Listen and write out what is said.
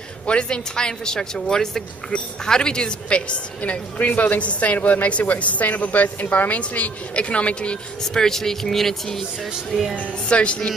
What is the entire infrastructure? How do we do this best? You know, green building, sustainable, it makes it work. Sustainable both environmentally, economically, spiritually, community, socially.